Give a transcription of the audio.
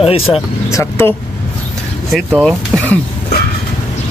Ay, sakto. Ito.